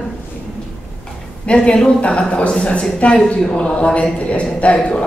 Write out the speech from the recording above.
Melkein lunttaamatta voisin sanoa, että se täytyy olla laventelia, sen täytyy olla.